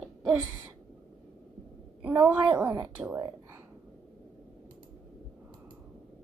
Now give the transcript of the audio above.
There's no height limit to it.